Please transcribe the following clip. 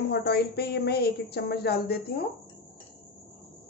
Hot oil पे ये मैं एक एक चम्मच डाल देती हूँ।